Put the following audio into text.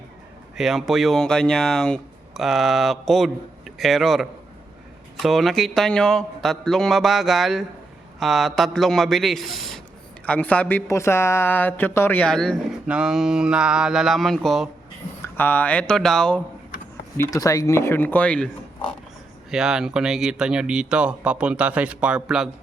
Ayan po yung kanyang code error. So nakita nyo, tatlong mabagal, tatlong mabilis. Ang sabi po sa tutorial ng nalalaman ko, eto daw dito sa ignition coil. Ayan, kung nakikita nyo dito, papunta sa spark plug.